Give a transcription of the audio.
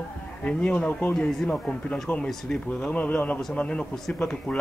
Yenyewe unakuwa hujaizima kompyuta, unachukua umeisleep. Kama vile wanavyosema neno kusleep.